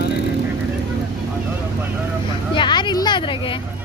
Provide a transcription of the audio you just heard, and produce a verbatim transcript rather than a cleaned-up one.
ಯಾರಿಲ್ಲ ಅದ್ರಾಗೆ.